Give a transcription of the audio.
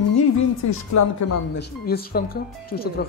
Mniej więcej szklankę manny. Jest szklanka? Czy jeszcze trochę?